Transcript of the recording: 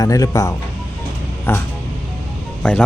านได้หรือเปล่า อ่ะ ไปรับ